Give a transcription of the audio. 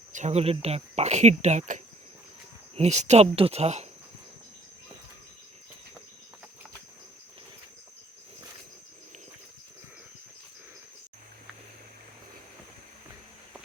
ছাগলের ডাক, পাখির ডাক, নিস্তব্ধতা।